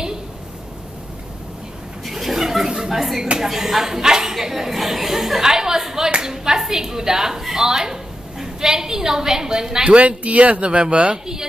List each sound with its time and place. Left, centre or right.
2.0 s a sound: centre
2.9 s a woman's voice: centre
5.4 s a woman's voice: centre
9.9 s speech: right